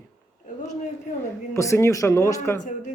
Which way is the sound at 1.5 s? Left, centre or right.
Left.